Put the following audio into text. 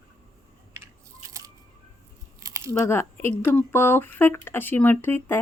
बघा, एकदम परफेक्ट अशी मठरी तयार.